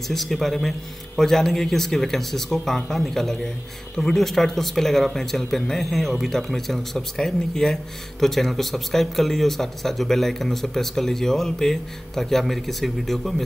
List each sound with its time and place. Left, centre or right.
0.1 s speech: centre